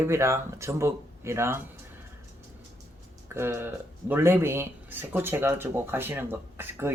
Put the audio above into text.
이랑 전복이랑 그 놀래미 새꼬치 해가지고 가시는 거 그.